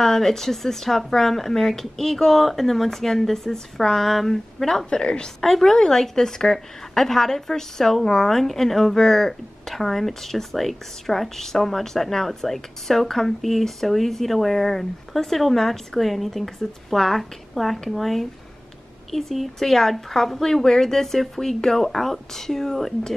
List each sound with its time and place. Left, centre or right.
0.0 s a woman's voice: centre
4.8 s speech: left
5.4 s a woman's voice: centre